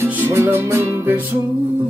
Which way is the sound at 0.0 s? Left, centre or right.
Right.